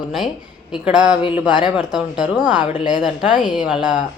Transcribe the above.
ఉన్నాయి. ఇక్కడ వీళ్ళు భార్య భర్త ఉంటారు. ఆవిడ లేదంట. వాళ్ళ.